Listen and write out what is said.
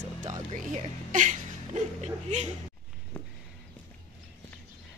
Little dog right here.